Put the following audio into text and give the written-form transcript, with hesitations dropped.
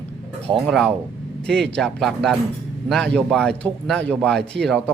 ของเราที่จะผลักดันนโยบายทุกนโยบายที่เราต้อง